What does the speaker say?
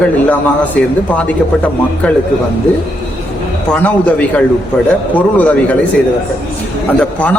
எல்லாமாக சேர்ந்து பாதிக்கப்பட்ட மக்களுக்கு வந்து பண உதவிகள் உட்பட பொருள் உதவிகளை செய்தவர்கள். அந்த பண